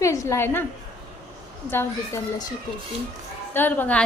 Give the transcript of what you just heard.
पेजला आहे ना, जाऊ दे, त्यांना शिकवते. तर बघा.